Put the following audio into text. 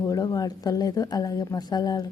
కూడా వాడతలేదు. అలాగే మసాలాలు.